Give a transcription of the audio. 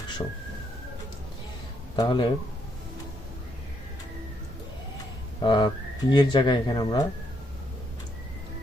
100। তাহলে পি এর জায়গায় এখানে আমরা